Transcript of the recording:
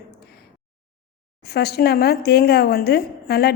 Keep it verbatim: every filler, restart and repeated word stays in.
First நம்ம தேங்காவை வந்து நல்லா.